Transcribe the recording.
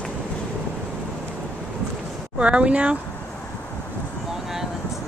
Where are we now? Long Island.